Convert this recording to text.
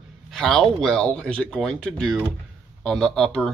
How well is it going to do on the upper